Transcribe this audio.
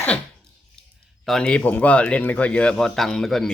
ตอนนี้ผมก็เล่นไม่ค่อยเยอะเพราะตังค์ไม่ค่อยมี